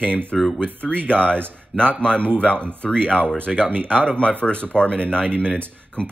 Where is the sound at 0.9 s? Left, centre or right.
Left.